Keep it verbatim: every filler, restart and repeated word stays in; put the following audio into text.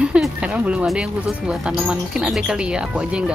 Karena belum ada yang khusus buat tanaman. Mungkin ada kali ya, aku aja yang nggak.